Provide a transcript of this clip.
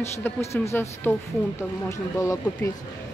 Раньше, допустим, за 100 фунтов можно было купить.